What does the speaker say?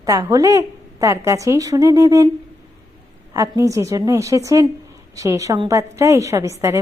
তাহলে তার কাছেই শুনে নেবেন। আপনি যে জন্য এসেছেন সে সংবাদটাই সবিস্তারে।